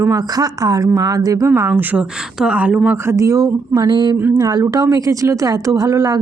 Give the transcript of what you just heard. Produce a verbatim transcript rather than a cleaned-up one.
মাখা আর মা দেবে মাংস। তো আলু মাখা দিয়েও মানে আলুটাও মেখেছিলো, তো এত ভালো লাগ।